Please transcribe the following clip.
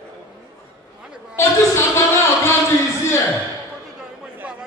Ojúṣàgbọ́lá Ọ̀gọ́jì is here.